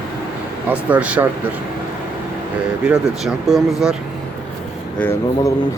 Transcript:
Astar şarttır. Bir adet jant boyamız var. Normalde bunun